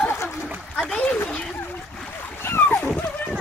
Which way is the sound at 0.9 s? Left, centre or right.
Left.